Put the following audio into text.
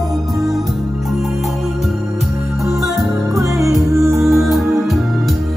Từ khi mất quê hương.